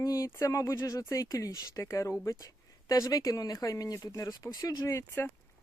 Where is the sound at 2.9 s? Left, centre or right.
Left.